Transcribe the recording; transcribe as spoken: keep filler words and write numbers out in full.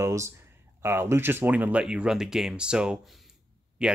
Uh, Lutrus won't even let you run the game. So yeah,